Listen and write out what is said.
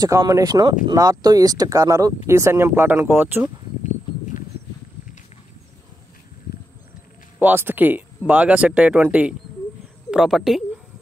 Combination north east corner ఈశాన్యం plot అనుకోవచ్చు. వాస్తుకి బాగా సెట్ అయ్యేటువంటి ప్రాపర్టీ.